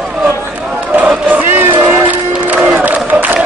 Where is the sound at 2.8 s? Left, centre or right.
Right.